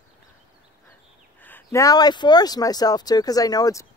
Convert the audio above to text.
Now I force myself to because I know it's